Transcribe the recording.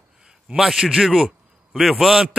Mas te digo, levanta.